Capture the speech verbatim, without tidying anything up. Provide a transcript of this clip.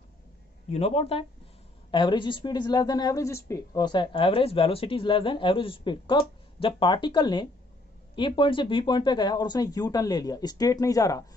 You know about that? Average speed is less than average speed और average velocity is less than average speed. कब? जब particle ने ए point से B point पे गया और उसने यू टर्न ले लिया, स्ट्रेट नहीं जा रहा।